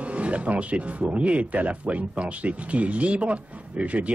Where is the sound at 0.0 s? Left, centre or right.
Right.